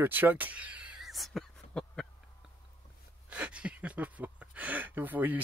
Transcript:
Your truck keys before you.